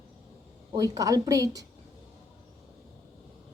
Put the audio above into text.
ওই কালপ্রিট।